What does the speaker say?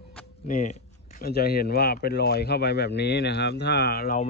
นี่มันจะเห็นว่าเป็นรอยเข้าไปแบบนี้นะครับ ถ้าเรา